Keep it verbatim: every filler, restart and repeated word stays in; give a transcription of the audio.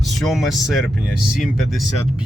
сьоме серпня, сім п'ятдесят п'ять.